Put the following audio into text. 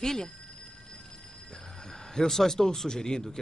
Filha? Eu só estou sugerindo que